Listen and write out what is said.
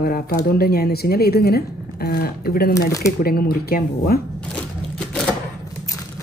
അപ്പോൾ അതുകൊണ്ട് ഞാൻ എന്ന് വെച്ച് കഴിഞ്ഞാൽ ഇതിങ്ങനെ ഇവിടെ നിന്ന് നടുക്കേ കൂടെ അങ്ങ് മുറിക്കാൻ പോവാം.